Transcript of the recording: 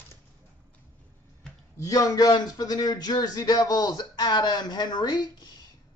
Young Guns for the New Jersey Devils, Adam Henrique.